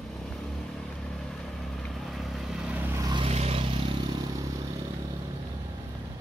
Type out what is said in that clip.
(no speech)